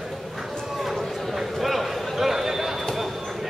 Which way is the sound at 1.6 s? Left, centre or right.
Centre.